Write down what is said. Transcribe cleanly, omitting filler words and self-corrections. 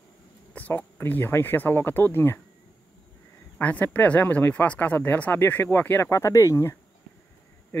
Só cria, vai encher essa loca todinha. A gente sempre preserva, meus amigos, faz casa dela. Sabia, chegou aqui, era quatro abeinhas. Eu